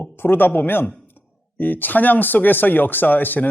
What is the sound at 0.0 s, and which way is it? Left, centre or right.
Speech, left.